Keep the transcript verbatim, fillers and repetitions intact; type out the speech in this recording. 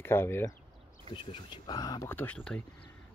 Ciekawie. Ktoś wyrzucił. A, bo ktoś tutaj.